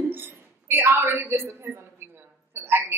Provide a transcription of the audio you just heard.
It all really just depends on the female. Because I can